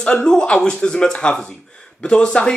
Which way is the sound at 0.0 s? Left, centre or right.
Centre.